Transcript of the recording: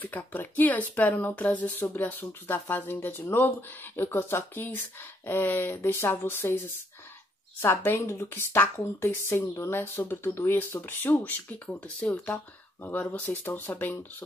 Ficar por aqui. Eu espero não trazer sobre assuntos da Fazenda de novo. Eu só quis deixar vocês sabendo do que está acontecendo, né? Sobre tudo isso, sobre Xuxa, o que aconteceu e tal. Agora vocês estão sabendo.